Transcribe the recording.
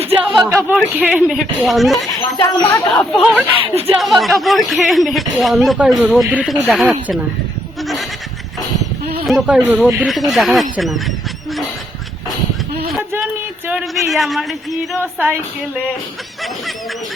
জামা কাপড় খেয়ে নেবে, জামা কাপড়, জামা কাপড় খেয়ে নেবে। ও অন্ধকার, রোদ্দুর থেকে দেখা যাচ্ছে না। অন্ধকার, রোদ্দুর থেকে দেখা যাচ্ছে না। রজনী চড়বি আমার হিরো সাইকেলে।